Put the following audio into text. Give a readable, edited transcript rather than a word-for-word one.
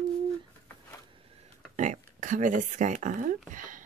All right, cover this guy up.